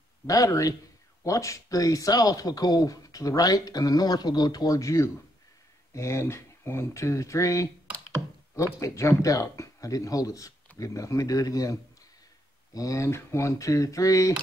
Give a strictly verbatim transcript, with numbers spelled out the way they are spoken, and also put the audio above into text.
battery, watch the south will go to the right and the north will go towards you. And one, two, three. Oh, it jumped out. I didn't hold it good enough. Let me do it again. And one, two, three.